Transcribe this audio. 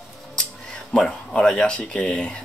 Bueno, ahora ya sí que